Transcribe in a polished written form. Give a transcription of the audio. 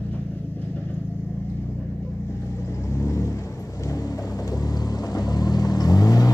(no speech)